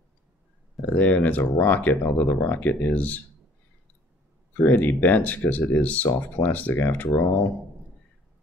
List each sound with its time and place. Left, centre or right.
0.9 s speech: left
4.6 s speech: left